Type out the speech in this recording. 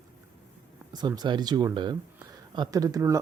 സംസാരിച്ചുകൊണ്ട് അത്തരത്തിലുള്ള